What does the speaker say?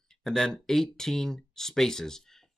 and then 18 spaces.